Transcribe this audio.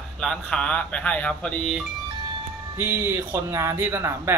ร้านค้าไปให้ครับ พอดี ที่คนงานที่สนามแบด